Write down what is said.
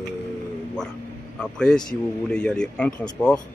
Voilà. Après, si vous voulez y aller en transport,